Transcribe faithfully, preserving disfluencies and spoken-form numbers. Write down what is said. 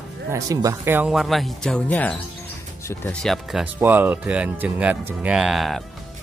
Nah, si Mbah Keong warna hijaunya sudah siap gaspol dan jengat-jengat.